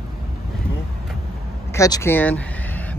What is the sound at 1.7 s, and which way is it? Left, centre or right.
Speech, centre.